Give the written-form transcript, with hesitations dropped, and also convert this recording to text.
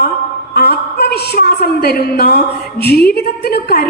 ആത്മവിശ്വാസം തരുന്ന, ജീവിതത്തിന്.